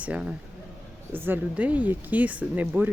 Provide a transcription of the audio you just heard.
За людей, які не борються.